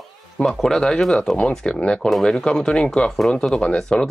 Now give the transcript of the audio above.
まあこれは大丈夫だと思うんですけどね。この welcome drink はフロントとかね、その